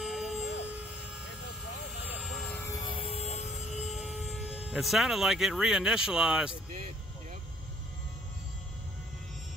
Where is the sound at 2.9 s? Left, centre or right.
Left.